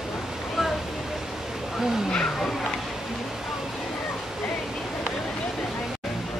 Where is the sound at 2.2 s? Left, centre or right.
Centre.